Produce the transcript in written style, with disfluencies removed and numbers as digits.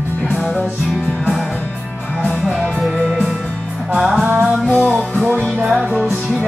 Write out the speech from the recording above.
交わした浜辺、ああもう恋などし。